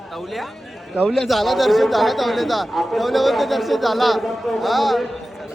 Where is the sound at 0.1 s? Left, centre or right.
Centre.